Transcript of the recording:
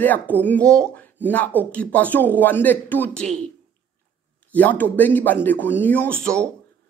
Ya Congo na occupation rwandais tuti. Yango tobengi bandeko nyonso.